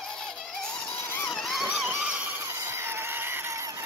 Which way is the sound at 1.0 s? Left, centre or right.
Left.